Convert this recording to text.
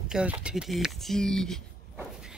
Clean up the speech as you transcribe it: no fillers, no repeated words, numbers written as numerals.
Go to the sea.